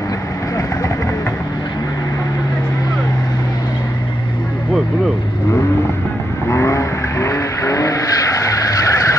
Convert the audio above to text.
Foi, valeu.